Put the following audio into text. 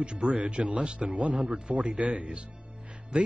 Bridge in less than 140 days. They